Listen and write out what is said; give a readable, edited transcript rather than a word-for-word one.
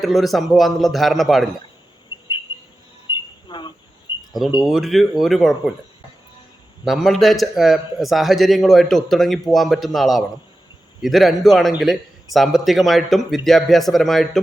ഒരു സംഭവമാണെന്നുള്ള ധാരണ പാടില്ല. അതുകൊണ്ട് ഒരു കുഴപ്പമില്ല. നമ്മളുടെ സാഹചര്യങ്ങളുമായിട്ട് ഒത്തിണങ്ങി പോകാൻ പറ്റുന്ന ആളാവണം. ഇത് രണ്ടും ആണെങ്കിൽ സാമ്പത്തികമായിട്ടും വിദ്യാഭ്യാസപരമായിട്ടും.